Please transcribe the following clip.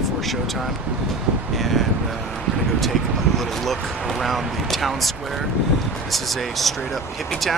Before showtime, and I'm gonna go take a little look around the town square. This is a straight up hippie town.